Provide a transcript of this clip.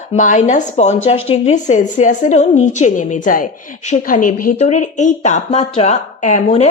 -50 degree সেলসিয়াসেরও নিচে নেমে যায়। সেখানে ভেতরের এই তাপমাত্রা এমন।